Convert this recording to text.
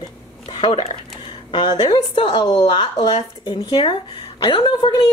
Powder. There is still a lot left in here. I don't know if we're going to